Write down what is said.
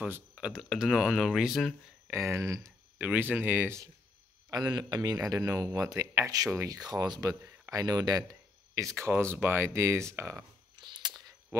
I don't know no reason, and the reason is I don't know what they actually caused, but I know that it's caused by this.